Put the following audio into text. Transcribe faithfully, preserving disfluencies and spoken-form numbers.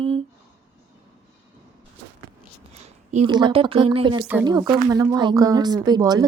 ఈ water clean పెట్టుకొని ఒక మనము ఒక బౌల్.